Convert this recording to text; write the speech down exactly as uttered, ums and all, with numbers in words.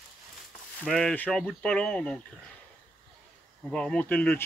Mais je suis en bout de palan, donc on va remonter le.